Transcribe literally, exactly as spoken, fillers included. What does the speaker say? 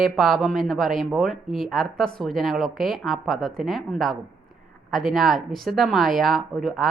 പാപം എന്ന് പറയുമ്പോൾ ഈ അർത്ഥസൂചനകളൊക്കെ ആ പദത്തിന് ഉണ്ടാകും. അതിനാൽ വിശദമായ ഒരു.